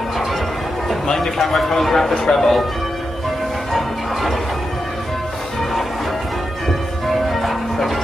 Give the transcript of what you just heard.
Mind the camera, come and grab the treble.